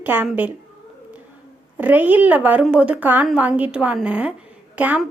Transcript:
Campbell. ரயிலில் வரும்போது கான் வாங்கிட்டு வான்னு. கேம்ப்.